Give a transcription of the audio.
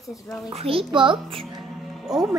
This is really creepy book. Oh.